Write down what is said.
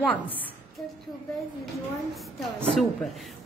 Once. Kill two birds with one stone. Super.